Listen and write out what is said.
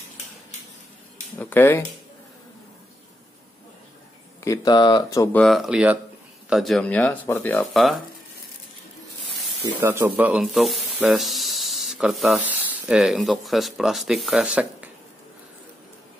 Oke, kita coba lihat tajamnya seperti apa. Kita coba untuk les kertas, untuk les plastik kresek.